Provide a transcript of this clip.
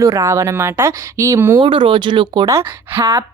రావన్నమాట. ఈ 3 రోజులు కూడా హ్యాపీ.